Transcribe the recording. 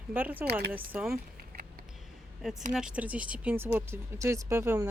Bardzo ładne są. Cena 45 zł. To jest bawełna.